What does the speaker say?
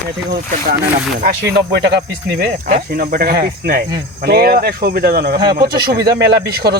থেকে হলুদ ক্যাপটা আনেন আপনারা? 80-90 টাকা পিস নিবে একটা। 80-90 টাকা পিস নেয়। মানে এটাতে সুবিধাজনক। হ্যাঁ, প্রচুর সুবিধা, মেলা বিষ খরচ।